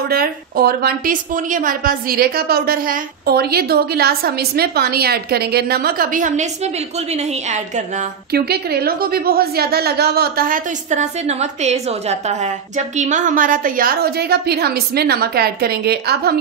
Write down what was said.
Powder और 1 teaspoon ये हमारे पास जीरे का पाउडर है और ये 2 गिलास हम इसमें पानी ऐड करेंगे। नमक अभी हमने इसमें बिल्कुल भी नहीं ऐड करना, क्योंकि करेलों को भी बहुत ज्यादा लगा हुआ होता है तो इस तरह से नमक तेज हो जाता है। जब कीमा हमारा तैयार हो जाएगा फिर हम इसमें नमक ऐड करेंगे। अब हम